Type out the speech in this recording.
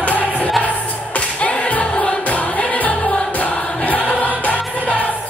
Bites the dust. And another one gone, and another one gone, another one bites the dust.